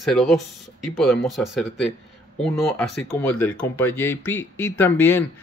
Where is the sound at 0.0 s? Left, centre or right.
Centre.